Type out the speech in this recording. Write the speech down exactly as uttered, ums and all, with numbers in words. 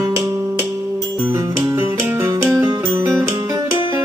(no speech)